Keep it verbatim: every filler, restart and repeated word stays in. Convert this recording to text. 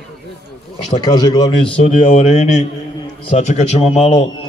Šta kaže glavni sudija u areni? Sačekat ćemo malo.